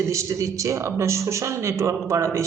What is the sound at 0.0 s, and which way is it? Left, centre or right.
A man's voice, right.